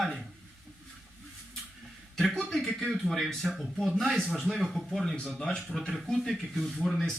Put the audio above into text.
Далі. Трикутник, який утворився, одна із важливих опорних задач про трикутник, який утворений з